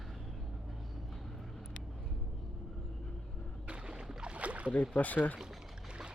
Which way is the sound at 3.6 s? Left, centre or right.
Right.